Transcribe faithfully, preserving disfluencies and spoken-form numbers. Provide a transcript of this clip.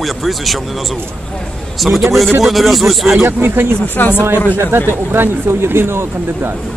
Я прізвище вам не назову. Саме Ні, тому я не буду нав'язувати свою А як думку. Механізм має виглядати обрання цього єдиного кандидата?